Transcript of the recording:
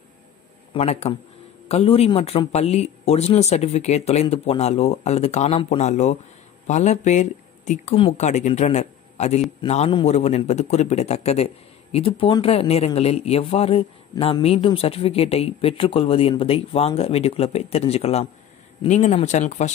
வணக்கம். கல்லூரி மற்றும் பள்ளி ஒரிஜினல் சர்டிஃபிகேட் தொலைந்து போனாலோ அல்லது காணாமல் போனாலோ பல பேர் திக்குமுக்காடுகின்றனர். அதில் நானும் ஒருவன் என்பது குறிப்பிடத்தக்கது. இது போன்ற நேரங்களில் எவ்வாறு நாம் மீண்டும் சர்டிஃபிகேட்டை பெற்றுக்கொள்வது என்பதை வாங்க வீடியோக்குள்ள போய் தெரிஞ்சுக்கலாம். நீங்கள் நம்ம சேனலுக்கு ஃபஸ்ட்